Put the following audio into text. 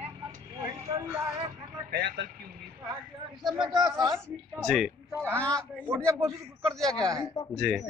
इस समय जो है सर जी, यहाँ ODF घोषित कर दिया गया है। जी।